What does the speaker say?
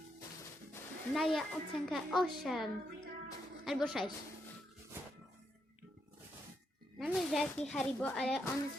Daję ocenkę 8 albo 6. Mamy żelki Haribo, ale one